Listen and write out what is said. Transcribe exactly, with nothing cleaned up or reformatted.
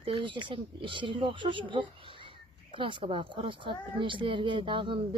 Өзү жесең, ширинге окшош, бирок краска баягы корозго, бир нерселерге дагы.